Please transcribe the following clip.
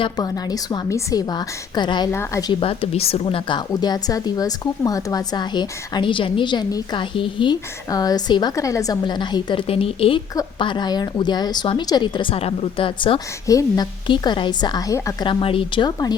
आपण आणि स्वामी सेवा करायला अजिबात विसरू नका. उद्याचा दिवस खूप महत्त्वाचा आहे आणि ज्यांनी ज्यांनी काहीही सेवा करायला जमलं नाही तर त्यांनी एक पारायण उद्या स्वामी चरित्र सारामृताचं हे नक्की करायचं आहे. 11 माळी जप आणि